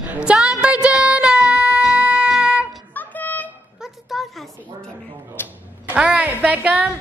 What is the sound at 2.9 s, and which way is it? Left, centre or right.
Music, left.